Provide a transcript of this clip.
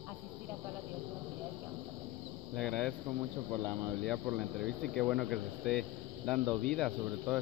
Asistir a todas las diversas actividades que vamos a tener. Le agradezco mucho por la amabilidad, por la entrevista y qué bueno que se esté dando vida, sobre todo.